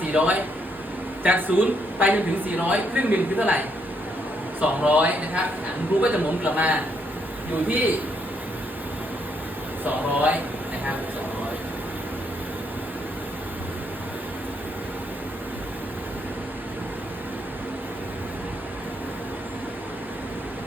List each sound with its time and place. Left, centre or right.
0.1 s a man's voice: right
4.9 s a woman's voice: right
9.8 s a woman's voice: right